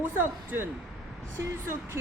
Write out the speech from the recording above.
오석준, 신숙희.